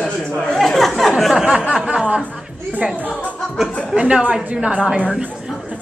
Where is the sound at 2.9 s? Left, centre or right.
Left.